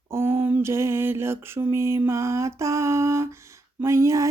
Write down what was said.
ओम जय लक्ष्मी माता मैया.